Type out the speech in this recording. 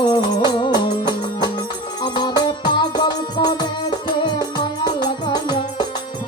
আমারে পাগল করেছে মায়া লাগাইয়া।